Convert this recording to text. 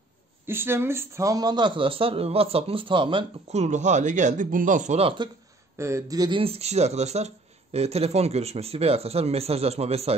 İşlemimiz tamamlandı arkadaşlar. WhatsApp'ımız tamamen kurulu hale geldi. Bundan sonra artık dilediğiniz kişiyle arkadaşlar telefon görüşmesi veya arkadaşlar mesajlaşma vesaire.